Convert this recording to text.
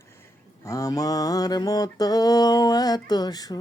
আমার মতো এত।